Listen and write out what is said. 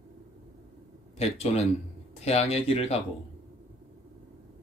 백조는 태양의 길을 가고.